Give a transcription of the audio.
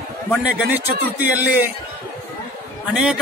ಮೊನ್ನೆ ಗಣೇಶ ಚತುರ್ಥಿಯಲ್ಲಿ ಅನೇಕ.